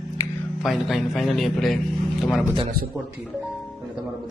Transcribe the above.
Finally આપણે તમારા બધાના સપોર્ટથી અને તમારા બધા.